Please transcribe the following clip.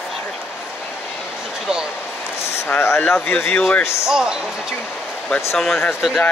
This is $2. I love you viewers. Oh, where's the tune? But someone has to die.